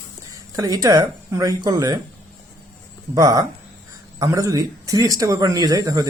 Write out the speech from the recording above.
তাহলে এটা আমরা কি করলে, বা আমরা যদি থ্রি এক্সটা ওইপার নিয়ে যাই, তাহলে।